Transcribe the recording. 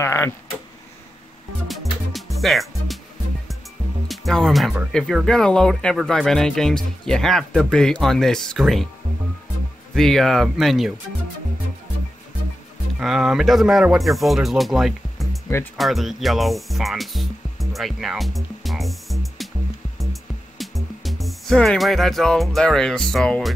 There. Now remember, if you're gonna load EverDrive NA games, you have to be on this screen. The menu. It doesn't matter what your folders look like, which are the yellow fonts right now. Oh. So anyway, that's all there is, so